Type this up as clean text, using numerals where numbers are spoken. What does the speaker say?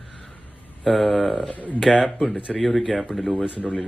Gap ഉണ്ട്, ചെറിയൊരു gap ഉണ്ട് ലൂവേഴ്സിന്റെ ഉള്ളിൽ.